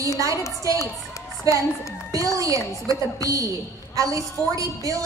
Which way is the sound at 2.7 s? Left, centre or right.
Right.